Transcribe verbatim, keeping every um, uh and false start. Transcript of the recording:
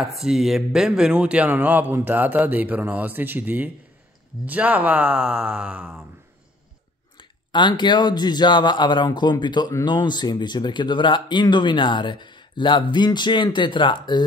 Ragazzi e benvenuti a una nuova puntata dei pronostici di Java. Anche oggi Java avrà un compito non semplice perché dovrà indovinare la vincente tra